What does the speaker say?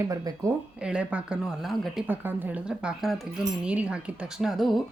ಬರಬೇಕು, ಎಳೆ ಪಾಕನೂ ಅಲ್ಲ. ಗಟ್ಟಿ ಪಾಕ ಅಂತ ಹೇಳಿದ್ರೆ ಪಾಕನ ತೆಗೆದು ನೀವು ನೀರಿಗೆ ಹಾಕಿದ ತಕ್ಷಣ ಅದು.